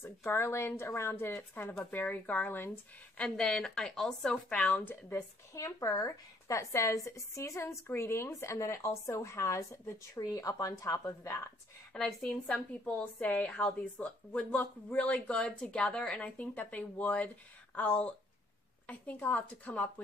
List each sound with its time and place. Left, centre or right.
0.0 s speech: left
3.3 s speech: centre
4.5 s a woman's voice: left
5.5 s speech: left
10.1 s speech: left
10.7 s speech: left
11.9 s a woman's voice: centre